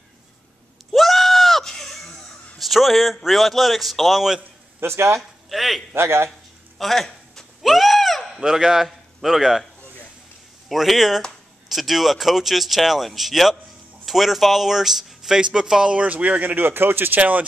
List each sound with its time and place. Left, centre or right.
0.9 s goat: centre
4.7 s speech: right
5.5 s speech: centre
5.9 s speech: right
6.8 s a sound: centre
8.4 s speech: centre
10.7 s speech: centre
16.1 s speech: right
17.2 s speech: right